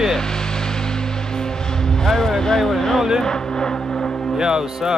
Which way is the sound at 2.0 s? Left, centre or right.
Centre.